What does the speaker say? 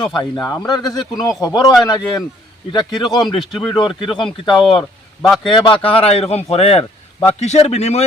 পাই না। আমরার কাছে কোনো খবরও হয় না যে এটা কীরকম ডিস্ট্রিবিউটর, কীরকম কিতাবর বা কে বা কাহারা এরকম করের বা কিসের বিনিময়ে।